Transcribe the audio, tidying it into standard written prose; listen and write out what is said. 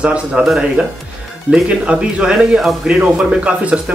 से ज़्यादा रहेगा। लेकिन अभी जो है ना ये अपग्रेड ऑफर में काफ़ी सस्ते।